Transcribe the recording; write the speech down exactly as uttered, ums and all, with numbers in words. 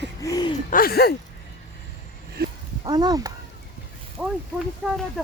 Ay. Anam. Oy, polis aradı.